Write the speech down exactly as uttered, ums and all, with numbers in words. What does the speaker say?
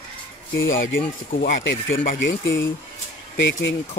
គឺយើងសគួរអតិថិជនរបស់យើងគឺពេលគ្មាន។